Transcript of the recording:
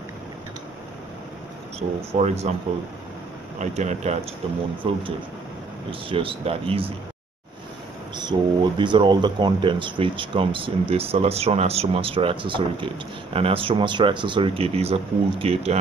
So for example, I can attach the moon filter. It's just that easy. So these are all the contents which comes in this Celestron AstroMaster accessory kit. And AstroMaster accessory kit is a cool kit.